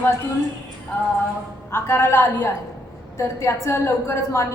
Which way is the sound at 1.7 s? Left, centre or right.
Left.